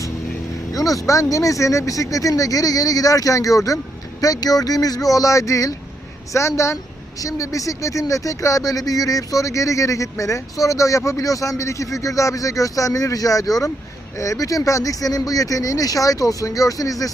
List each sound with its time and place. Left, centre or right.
0.7 s speech: left